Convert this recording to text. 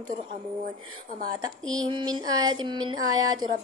ترحمون. وما تأتيهم من آية من آيات ربهم.